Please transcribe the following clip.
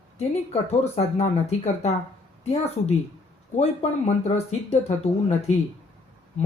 તેની કઠોર સાધના નથી કરતા ત્યાં સુધી કોઈ પણ મંત્ર સિદ્ધ થતું નથી.